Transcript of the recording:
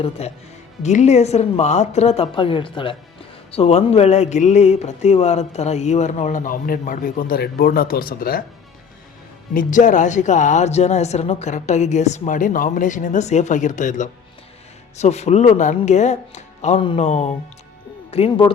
ಇರುತ್ತೆ. ಗಿಲ್ಲಿ ಹೆಸರನ್ನು ಮಾತ್ರ ತಪ್ಪಾಗಿ ಹೇಳ್ತಾಳೆ. ಸೊ ಒಂದು ವೇಳೆ ಗಿಲ್ಲಿ ಪ್ರತಿ ವಾರದ ಥರ ಈ ವಾರನ ಅವಳನ್ನ ನಾಮಿನೇಟ್ ಮಾಡಬೇಕು ಅಂತ ರೆಡ್ ಬೋರ್ಡ್ನ ತೋರಿಸಿದ್ರೆ, ನಿಜ ರಾಶಿಕಾ 6 ಜನ ಹೆಸರನ್ನು ಕರೆಕ್ಟಾಗಿ ಗೆಸ್ ಮಾಡಿ ನಾಮಿನೇಷನಿಂದ ಸೇಫ್ ಆಗಿರ್ತಾಯಿದ್ಲು. ಸೊ ಫುಲ್ಲು ನನಗೆ ಅವನು ಗ್ರೀನ್ ಬೋರ್ಡ್.